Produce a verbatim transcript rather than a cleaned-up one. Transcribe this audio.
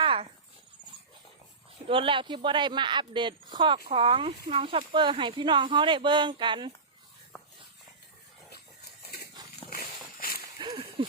โดนแล้วที่บ่ได้มาอัปเดตคอกของน้องชอปเปอร์ให้พี่น้องเขาได้เบิ่งกัน